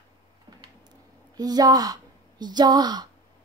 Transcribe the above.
Ja! Ja!